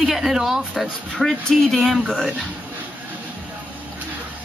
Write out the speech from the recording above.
Getting it off, that's pretty damn good.